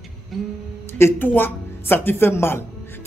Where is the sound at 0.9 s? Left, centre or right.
Left.